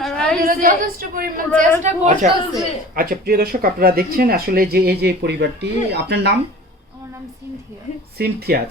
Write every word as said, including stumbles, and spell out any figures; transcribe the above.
ওনারা যথেষ্ট পরিমাণ চেষ্টা আচ্ছা করতেছে। আচ্ছা প্রিয় দর্শক, আপনারা দেখছেন আসলে যে এই যে পরিবারটি, আপনার নাম? আমার নাম সিনথিয়া। সিনথিয়া।